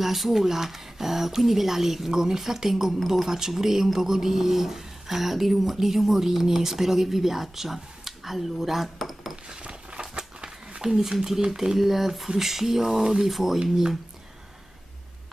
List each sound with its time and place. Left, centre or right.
0.0 s speech: centre
9.6 s a sound: right
11.4 s speech: centre
11.8 s speech: centre